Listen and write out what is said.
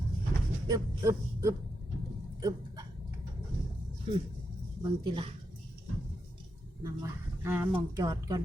อึบ อึบ อึบ อึบ เบิ่งติล่ะ นั่งว่า หาหม่องจอดก่อน